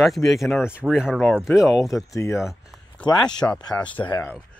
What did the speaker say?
That could be like another $300 bill that the glass shop has to have.